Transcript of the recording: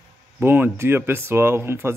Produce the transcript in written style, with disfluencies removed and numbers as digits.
Bom dia, pessoal. Vamos fazer